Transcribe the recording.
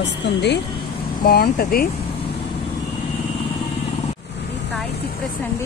వస్తుంది, బాగుంటది. ఇది థాయ్ సిట్రస్ అండి.